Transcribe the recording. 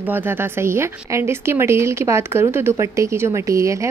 बहुत ज़्यादा सही है। एंड इसके मटेरियल की बात करूँ तो दुपट्टे की जो मटेरियल है।